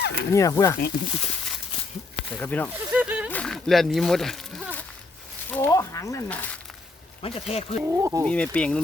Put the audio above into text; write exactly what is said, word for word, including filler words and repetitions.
อันนี้นะพูดนะ ใส่ครับพี่น้อง เลือดหนี้หมด โอ้หางนั่นน่ะ มันกระแทกพื้น มีไม่เปียง.